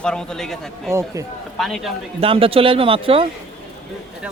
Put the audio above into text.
মতো লেগে থাকবে। ওকে। পানি টানবে। দামটা চলে আসবে মাত্র এটা।